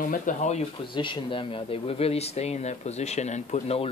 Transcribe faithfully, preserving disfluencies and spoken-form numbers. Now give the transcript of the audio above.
No matter how you position them, yeah, they will really stay in that position and put no